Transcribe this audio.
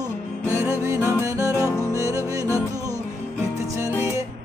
तेरे बिना मैं न रहूं, मेरे बिना तू कित चलिए।